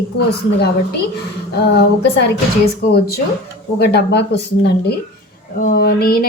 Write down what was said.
ఎక్కువ వస్తుంది కాబట్టి ఒక్కసారికి చేసుకోవచ్చు. ఒక డబ్బాకి వస్తుందండి. నేను.